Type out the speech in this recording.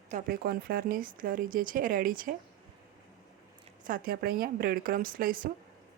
તો આપણે કોર્નફ્લાવરની સ્લરી જે છે એ રેડી છે. સાથે આપણે અહીંયા બ્રેડ ક્રમ્સ લઈશું.